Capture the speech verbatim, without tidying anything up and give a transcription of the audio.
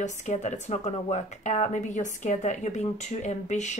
You're scared that it's not gonna work out. Maybe you're scared that you're being too ambitious.